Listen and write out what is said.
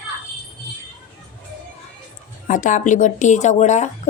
आता आपली बट्टीचा गोळा.